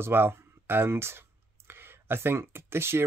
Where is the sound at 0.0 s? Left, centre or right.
Right.